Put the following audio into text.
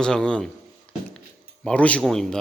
영상은 마루 시공입니다.